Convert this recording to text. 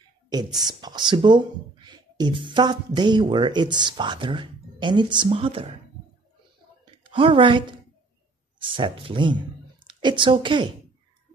It's possible it thought they were its father and its mother. "All right," said Flynn. "It's okay.